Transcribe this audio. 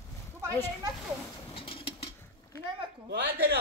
بابا، اینه مکن. اینه مکن.